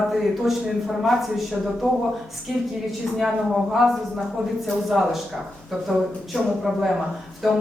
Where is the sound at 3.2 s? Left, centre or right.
Centre.